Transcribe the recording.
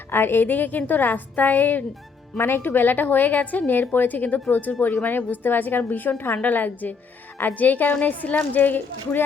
আর এইদিকে কিন্তু রাস্তায় মানে একটু বেলাটা হয়ে গেছে, নেড় পড়েছে কিন্তু প্রচুর পরিমাণে, বুঝতে পারছি, কারণ ভীষণ ঠান্ডা লাগছে। আর যেই কারণে এসেছিলাম যে ঘুরে।